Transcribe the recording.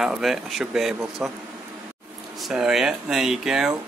Out of it, I should be able to. So yeah, there you go.